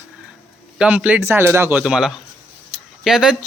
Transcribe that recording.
Complete झालं, दाखव तुम्हाला. हे आता.